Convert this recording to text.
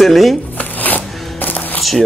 Selim.